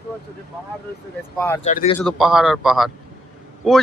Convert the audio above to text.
পাহাড় রয়েছে guys, পাহাড়, চারিদিকে শুধু পাহাড় আর পাহাড়। ওই।